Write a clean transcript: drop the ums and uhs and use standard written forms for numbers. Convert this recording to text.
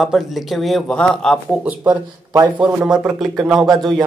पर लिखे हुए हैं वहां आपको उस पर 54 नंबर पर क्लिक करना होगा जो यहाँ।